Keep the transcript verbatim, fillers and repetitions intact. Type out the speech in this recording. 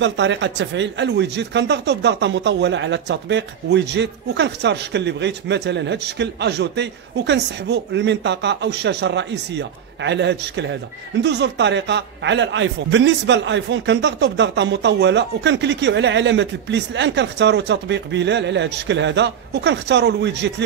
لطريقه تفعيل ال widget، كنضغطوا بضغطه مطولة على التطبيق widget وكنختار الشكل اللي بغيت، مثلا هذا الشكل ajouter، وكنسحبوا المنطقة أو الشاشة الرئيسية على هذا الشكل هذا. ندوزو للطريقة على الايفون. بالنسبة للايفون كنضغطوا بضغطه مطولة وكنكليكيو على علامة ال plus. الآن كنختاروا تطبيق بلال على هذا الشكل هذا وكنختاروا ال widget.